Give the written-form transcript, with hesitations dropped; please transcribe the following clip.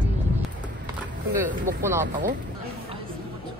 근데 먹고 나왔다고?